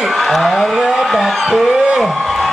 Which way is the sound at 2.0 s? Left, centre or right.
Centre.